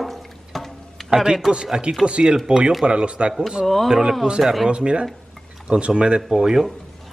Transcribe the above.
Aquí cocí el pollo para los tacos, pero le puse arroz, mira, consomé de pollo.